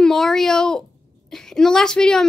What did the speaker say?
Mario. In the last video, I